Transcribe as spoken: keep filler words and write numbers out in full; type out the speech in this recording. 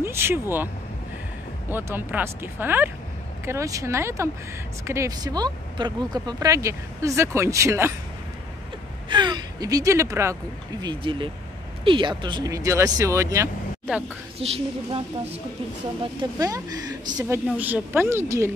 Ничего. Вот вам пражский фонарь. Короче, на этом, скорее всего, прогулка по Праге закончена. Видели Прагу? Видели. И я тоже видела сегодня. Так, зашли ребята скупиться в А Т Б. Сегодня уже понедельник.